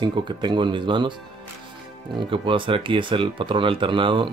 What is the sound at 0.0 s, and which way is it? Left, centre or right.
Speech, centre.